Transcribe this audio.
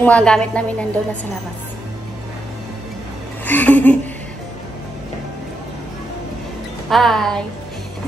Yung mga gamit namin nandun na sa labas. Hi!